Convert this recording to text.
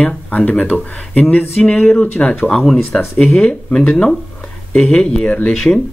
100። እነዚህ ነገሮች ናቸው። አሁን instance ይሄ ምንድነው? ይሄ የ relation።